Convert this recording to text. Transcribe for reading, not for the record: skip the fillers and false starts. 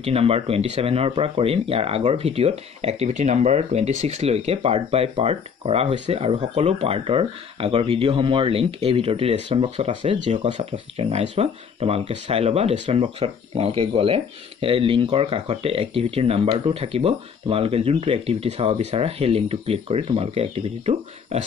Number 27ৰ পৰা কৰিম। ইয়াৰ আগৰ ভিডিঅ'ত activity number 26লৈকে part by part কৰা হৈছে আৰু সকলো পাৰ্টৰ আগৰ ভিডিঅ'সমূহৰ লিংক এই ভিডিঅ'টোৰ ডেছক্ৰিপশ্যন বক্সত আছে। যিসকল ছাত্ৰ ছাত্ৰীয়ে নাই চোৱা, তোমালোকে চাই ল'বা। ডেছক্ৰিপশ্যন বক্সত তোমালোকে গ'লে সেই লিংকৰ কাষতে এক্টিভিটিৰ নাম্বাৰটো থাকিব। তোমালোকে যোনটো এক্টিভিটি চাব বিচাৰা, সেই লিংকটো ক্লিক কৰি তোমালোকে এক্টিভিটিটো।